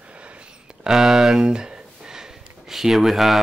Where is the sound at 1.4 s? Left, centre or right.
Centre.